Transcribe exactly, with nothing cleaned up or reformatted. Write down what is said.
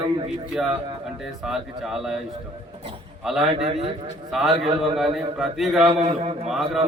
విద్య అంటే సార్కి చాలా ఇష్టం. అలాంటిది సార్ గెలవంగానే ప్రతి గ్రామంలో, మా గ్రామం.